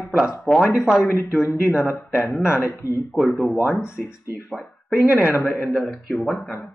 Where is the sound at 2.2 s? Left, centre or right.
Centre.